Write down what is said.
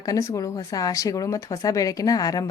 ಕನಸುಗಳು, ಹೊಸ ಆಶೆಗಳು ಮತ್ತು ಹೊಸ ಬೆಳಕಿನ ಆರಂಭ.